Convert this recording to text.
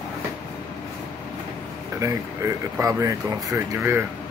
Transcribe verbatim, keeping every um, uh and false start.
It ain't. It, it probably ain't gonna fit. Give here.